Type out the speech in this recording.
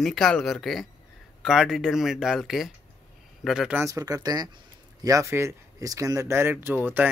निकाल करके card reader में डाल के डाटा ट्रांसफ़र करते हैं, या फिर इसके अंदर डायरेक्ट जो होता है।